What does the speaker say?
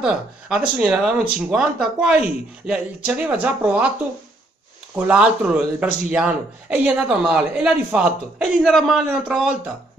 Adesso gliene danno 50, qua ci aveva già provato con l'altro, il brasiliano, e gli è andata male, e l'ha rifatto, e gli andrà male un'altra volta.